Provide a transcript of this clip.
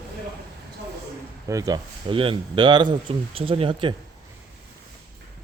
그러니까 여기는 내가 알아서 좀 천천히 할게.